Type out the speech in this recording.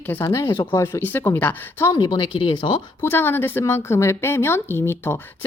계산을 해서 구할 수 있을 겁니다. 처음 리본의 길이에서 포장하는 데 쓴 만큼을 빼면 2m, 즉